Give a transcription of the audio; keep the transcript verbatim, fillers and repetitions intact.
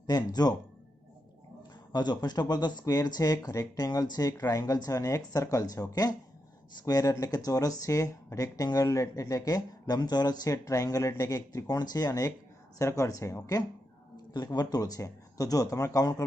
દેન જો હવે જો first of all તો સ્ક્વેર છે, એક રેક્ટેંગલ છે, એક ટ્રાયંગલ છે અને એક સર્કલ છે, ઓકે. સ્ક્વેર એટલે કે ચોરસ છે, રેક્ટેંગલ એટલે કે લંબચોરસ છે, ટ્રાયંગલ એટલે કે એક ત્રિકોણ છે અને એક સર્કલ છે, ઓકે, એટલે કે વર્તુળ છે. તો જો તમારે કાઉન્ટ.